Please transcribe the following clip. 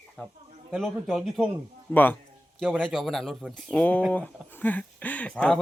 ครับ แต่รถเพิ่นจอดอยู่ทุ่ง บ่ เกี่ยวบ่ได้จอดบ่นั่นรถเพิ่น โอ้ ภาษา